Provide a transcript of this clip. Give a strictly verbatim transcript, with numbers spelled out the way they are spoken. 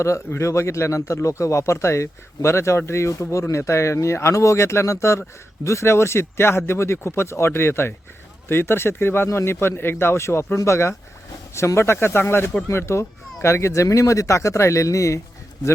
Video बघितल्यानंतर लोक वापरताय, बऱ्याच ऑर्डरी यूट्यूबवरून येत आहे आणि अनुभव घेतल्यानंतर दुसऱ्या वर्षी त्या हद्दीमध्ये खूपच ऑर्डरी येत आहे. तर इतर शेतकरी बांधवांनी पण एकदा अवश्य वापरून बघा, शंभर टक्का चांगला रिपोर्ट मिळतो, कारण की जमिनीमध्ये ताकद राहिलेली नाही आहे.